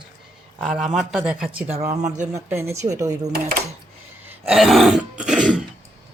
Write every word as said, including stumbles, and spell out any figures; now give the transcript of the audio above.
আর আমারটা দেখাচ্ছি, দাঁড়াও, আমার জন্য একটা এনেছি, ওইটা ওই রুমে আছে।